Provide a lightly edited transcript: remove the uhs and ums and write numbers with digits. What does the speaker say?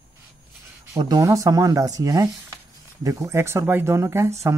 और दोनों समान राशियां हैं। देखो x और y दोनों क्या है, समान।